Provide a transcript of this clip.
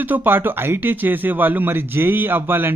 తో పాటు IT చేసే వాళ్ళు మరి జేఈ అవ్వాలంటే.